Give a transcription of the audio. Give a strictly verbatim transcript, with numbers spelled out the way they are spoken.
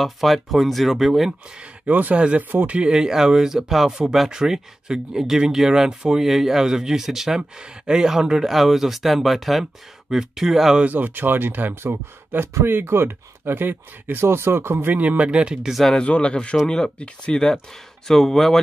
five point zero built in. It also has a forty-eight hours powerful battery, so giving you around forty-eight hours of usage time, eight hundred hours of standby time, with two hours of charging time. So that's pretty good. Okay, it's also a convenient magnetic design as well, like I've shown you. Look, you can see that. So while